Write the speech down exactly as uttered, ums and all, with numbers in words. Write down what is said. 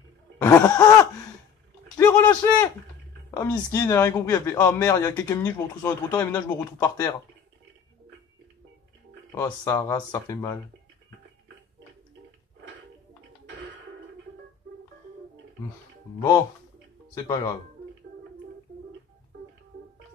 Je l'ai relâché. Ah, miskin, elle a rien compris. Elle fait, oh merde, il y a quelques minutes, je me retrouve sur le trottoir et maintenant je me retrouve par terre. Oh, ça race, ça fait mal. Bon, c'est pas grave.